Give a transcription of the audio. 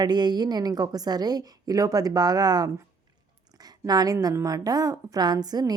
Ready అయ్యి నేను ఇంకొకసారి ఈలోపు అది బాగా నానిందనమాట ప్రాన్స్.